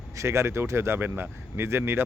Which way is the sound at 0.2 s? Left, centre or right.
Right.